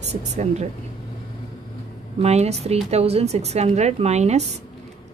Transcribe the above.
600 minus 3600 minus.